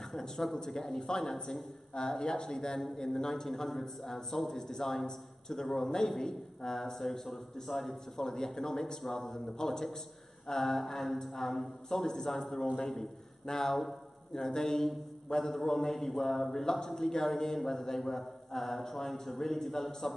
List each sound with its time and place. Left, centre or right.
0.7 s a man's voice: centre
2.0 s speech: left
2.8 s a man's voice: centre
3.2 s a man's voice: centre
8.2 s a man's voice: centre